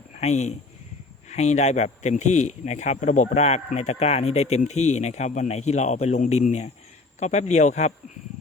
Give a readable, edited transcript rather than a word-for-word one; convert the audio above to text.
ให้ได้แบบเต็มที่นะครับ ระบบรากในตะกร้านี้ได้เต็มที่นะครับ วันไหนที่เราเอาไปลงดินเนี่ยก็แป๊บเดียวครับ